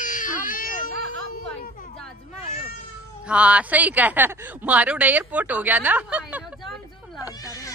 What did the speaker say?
आप जो है ना, आप हवाई जहाज में आए होगे। हाँ, सही कहा, म्हारे उड़ै एयरपोर्ट हो गया ना। आए हो, जाम जूम लगता रहे।